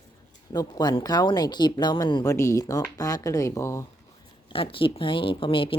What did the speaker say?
รบกวนเข้าในคลิปแล้วมันบ่ดีเนาะป้าก็เลยบ่ อัดคลิปให้พ่อแม่พี่